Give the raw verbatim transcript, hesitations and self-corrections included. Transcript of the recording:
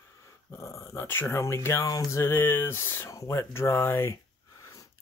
Uh, not sure how many gallons it is. Wet, dry.